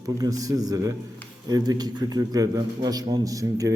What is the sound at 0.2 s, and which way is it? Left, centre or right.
A man's voice, centre.